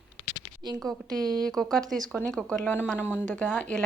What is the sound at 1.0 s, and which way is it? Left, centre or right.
Speech, right.